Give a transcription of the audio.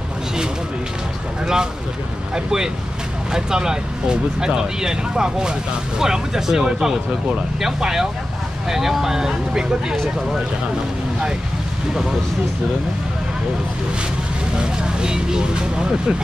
四、六、爱八、爱十来。我不知道。爱12来200块来。过来，我们食对，我坐火车过来。 200哦，哎，200来，这边阁一个。哎。我40了呢。我50。